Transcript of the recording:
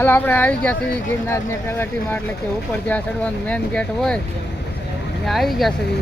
હાલો, આપણે આવી ગયા છીએ ગિરનારની તલાટીમાં, એટલે કે ઉપર જ્યાં ચડવાનું મેન ગેટ હોય ત્યાં આવી ગયા છે.